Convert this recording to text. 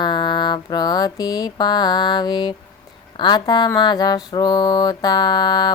प्रती पावे. आता माझा श्रोता.